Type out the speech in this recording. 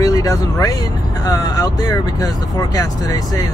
Really doesn't rain out there, because the forecast today says